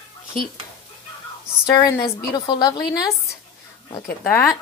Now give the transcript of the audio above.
Keep stirring this beautiful loveliness. Look at that.